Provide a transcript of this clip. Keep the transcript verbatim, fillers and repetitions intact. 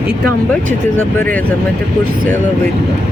І там, бачите, за березами також села видно.